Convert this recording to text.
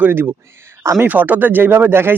করে দিব। আমি ফটোতে যেইভাবে দেখাই।